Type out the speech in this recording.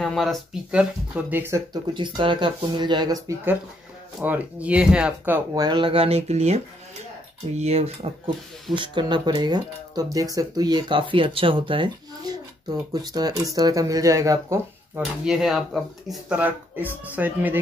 हमारा स्पीकर, तो देख सकते हो कुछ इस तरह का आपको मिल जाएगा स्पीकर। और ये है आपका वायर लगाने के लिए, ये आपको पुश करना पड़ेगा। तो आप देख सकते हो ये काफ़ी अच्छा होता है। तो कुछ तरह इस तरह का मिल जाएगा आपको। और ये है आप अब इस तरह इस साइड में देख।